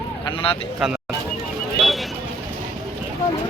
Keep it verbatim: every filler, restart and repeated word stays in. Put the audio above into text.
కన్ననాథి. కంద.